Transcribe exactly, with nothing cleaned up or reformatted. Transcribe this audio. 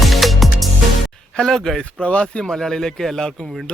Hello guys, പ്രവാസി മലയാളിയിലേക്ക് എല്ലാവർക്കും വീണ്ടും.